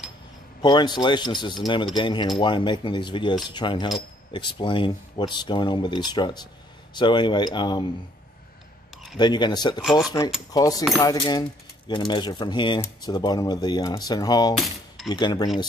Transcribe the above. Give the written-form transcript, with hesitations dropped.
Poor installations is the name of the game here and why I'm making these videos, to try and help explain what's going on with these struts. So anyway, then you're going to set the coil seat height again. You're going to measure from here to the bottom of the center hole. You're going to bring the